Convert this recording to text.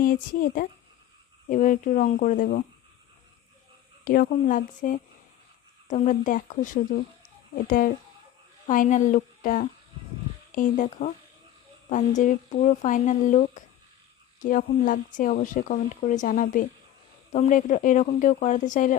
নিয়েছি এটা, এবার একটু রং করে দেব। কীরকম লাগছে তোমরা দেখো শুধু এটার ফাইনাল লুকটা। এই দেখো পাঞ্জাবি পুরো ফাইনাল লুক কীরকম লাগছে অবশ্যই কমেন্ট করে জানাবে। তোমরা এরকম কেউ করাতে চাইলে।